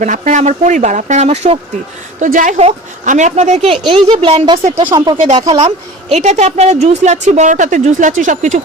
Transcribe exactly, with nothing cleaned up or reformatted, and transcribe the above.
আপনারা আমার পরিবার, আপনারা আমার শক্তি। তো যাই হোক, আমি আপনাদেরকে এই যে ব্লেন্ডার সেটটা সম্পর্কে দেখালাম, এটাতে আপনারা জুস লাচ্ছি, বড়টাতে জুস লাচ্ছি সব কিছু।